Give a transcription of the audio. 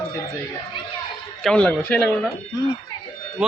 জায়গা। কেমন লাগলো? সেই লাগলো না?